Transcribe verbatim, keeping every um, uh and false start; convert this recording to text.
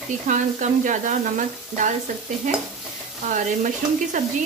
तीखा कम ज़्यादा नमक डाल सकते हैं। और मशरूम की सब्ज़ी।